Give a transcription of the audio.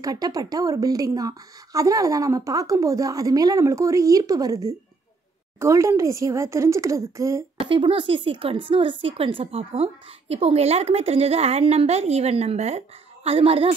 கட்டப்பட்ட ஒரு பில்டிங் தான். அதனால தான் நம்ம பார்க்கும்போது அது மேலே நம்மளுக்கு ஒரு ஈர்ப்பு வருது. கோல்டன் ரேஷியோவை தெரிஞ்சுக்கிறதுக்கு ஃபிபோனாச்சி சீக்வன்ஸ்னு ஒரு சீக்வன்ஸை பார்ப்போம். இப்போ உங்கள் எல்லாருக்குமே தெரிஞ்சது add number, even number. அது மாதிரி தான்.